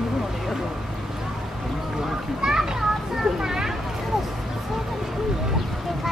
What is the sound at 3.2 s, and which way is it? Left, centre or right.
Vehicle, centre.